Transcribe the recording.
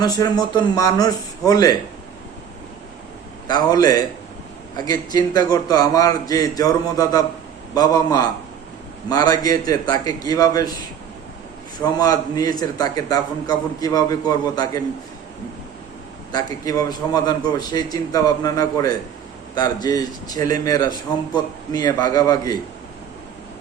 মানুষের মতন মানুষ হলে তাহলে আগে চিন্তা করতো, আমার যে জন্মদাতা বাবা মা মারা গিয়েছে তাকে কিভাবে সমাজ নিয়েছে, তাকে দাফন কাফন কিভাবে করব, তাকে তাকে কিভাবে সমাধান করব, সেই চিন্তা ভাবনা না করে তার যে ছেলে মেয়েরা সম্পদ নিয়ে ভাগাভাগি।